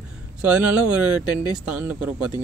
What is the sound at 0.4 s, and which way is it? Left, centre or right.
Speech, centre.